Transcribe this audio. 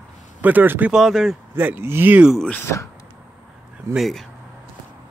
But there's people out there that use me.